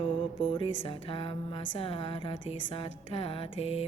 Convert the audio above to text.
Purisadammasārathi satthā